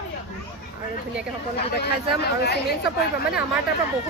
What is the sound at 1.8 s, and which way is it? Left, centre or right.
Speech, left.